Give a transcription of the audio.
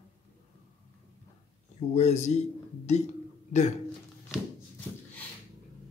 يوازي D2.